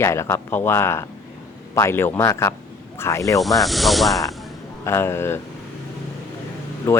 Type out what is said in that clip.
หญ่แล้วครับ เพราะว่า ไปเร็วมากครับ ขายเร็วมาก เพราะว่า ด้วย